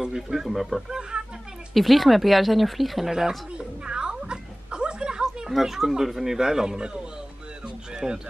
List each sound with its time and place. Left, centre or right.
0.0 s speech: centre
0.5 s speech: centre
0.8 s speech: right
1.7 s speech: centre
3.1 s speech: centre
3.5 s music: right
5.5 s speech: centre
7.6 s a sound: right